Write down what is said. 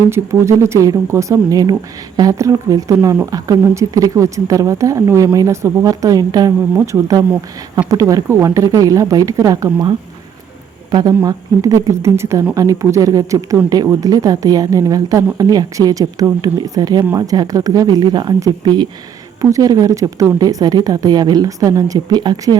నుంచి పూజలు చేయడం కోసం నేను యాత్రలకు వెళ్తున్నాను. అక్కడి నుంచి తిరిగి వచ్చిన తర్వాత నువ్వేమైనా శుభవార్త వింటావేమో చూద్దాము. అప్పటి వరకు ఒంటరిగా ఇలా బయటికి రాకమ్మా, పదమ్మా ఇంటి దగ్గర దించుతాను అని పూజారి గారు చెప్తూ ఉంటే, వద్దులే తాతయ్య నేను వెళ్తాను అని అక్షయ చెప్తూ ఉంటుంది. సరే అమ్మా జాగ్రత్తగా వెళ్ళిరా అని చెప్పి పూజారి గారు చెప్తూ ఉంటే, సరే తాతయ్య వెళ్ళొస్తానని చెప్పి అక్షయ.